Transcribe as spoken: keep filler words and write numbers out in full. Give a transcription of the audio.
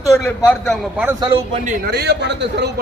மருத்துவர்களை பார்த்து அவங்க பணம் செலவு பண்ணி, நிறைய பணத்தை செலவு.